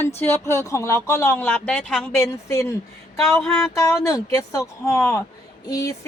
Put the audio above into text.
เชื้อเพลิงของเราก็รองรับได้ทั้งเบนซิน 9591 แก๊สโซฮอล์ E